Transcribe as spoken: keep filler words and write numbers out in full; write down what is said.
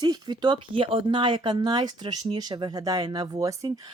Цих квіток є одна, яка найстрашніше виглядає на осінь.